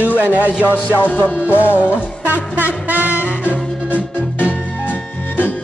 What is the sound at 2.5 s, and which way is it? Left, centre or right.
Music, right.